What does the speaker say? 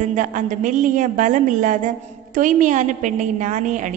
இருந்த அந்த மெல்லிய பலமில்லாத தூய்மையான பெண்ணை நானே.